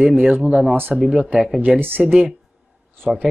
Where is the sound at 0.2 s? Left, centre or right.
Right.